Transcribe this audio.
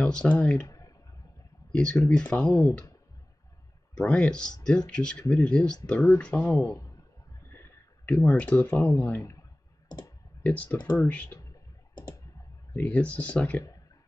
Outside. He's going to be fouled. Bryant Stith just committed his third foul. Dumars to the foul line. Hits the first. He hits the second.